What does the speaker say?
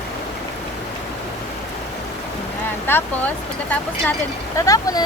Ayan. Tapos, pagkatapos natin, tatapon na.